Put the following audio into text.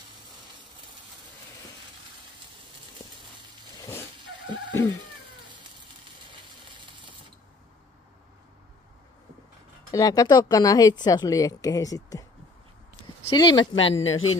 Älä katokkana hitsausliekkeihin sitten. Silmät männöö siinä.